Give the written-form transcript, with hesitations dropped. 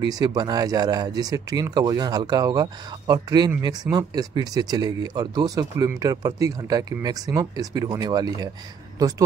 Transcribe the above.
से बनाया जा रहा है, जिससे ट्रेन का वजन हल्का होगा और train maximum speed से चलेगी और 200 किलोमीटर प्रति घंटा की मैक्सिमम स्पीड होने वाली है। दोस्तों।